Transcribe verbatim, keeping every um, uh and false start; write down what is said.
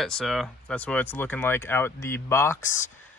So that's what it's looking like out the box.